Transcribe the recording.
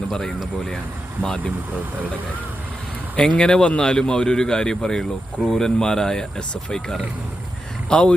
പറയുന്ന പോലെയാണ് മാധ്യമപ്രവർത്തകരുടെ കാര്യം. എങ്ങനെ വന്നാലും അവരൊരു കാര്യം പറയുള്ളൂ, ക്രൂരന്മാരായ SFIക്കാർ എന്നുള്ളത്. ആ ഒരു